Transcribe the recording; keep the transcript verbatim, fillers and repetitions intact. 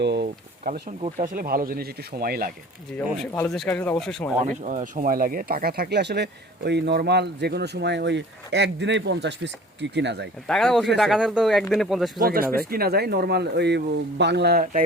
তো কালেকশন করতে আসলে ভালো জিনিস একটু সময় লাগে। জি অবশ্যই, ভালো জিনিস কালেকশন অবশ্যই সময় লাগে। অনেক আহ, সময় লাগে। টাকা থাকলে আসলে ওই নর্মাল যে কোনো সময় ওই একদিনেই পঞ্চাশ পিস কিনা যায়। টাকা অবশ্যই, টাকা থাকলে তো একদিনে পঞ্চাশ পিস পঞ্চাশ পিস কিনা যায় নর্মাল ওই বাংলা টাইপ।